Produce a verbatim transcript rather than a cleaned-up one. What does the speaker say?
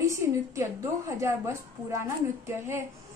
ओडिसी नृत्य दो हज़ार वर्ष पुराना नृत्य है।